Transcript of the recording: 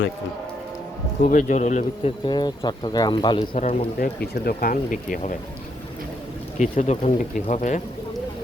আলাইকুম। খুবই জরুরি ভিত্তিতে চট্টগ্রাম বালুছড়ার মধ্যে কিছু দোকান বিক্রি হবে, কিছু দোকান বিক্রি হবে।